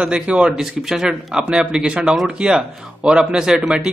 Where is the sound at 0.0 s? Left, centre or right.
Right.